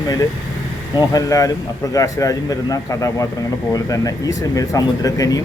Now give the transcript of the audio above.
സിനിമയിൽ മോഹൻലാലും പ്രകാശ് രാജും വരുന്ന കഥാപാത്രങ്ങളെ പോലെ തന്നെ ഈ സിനിമയിൽ സമുദ്രക്കനിയും.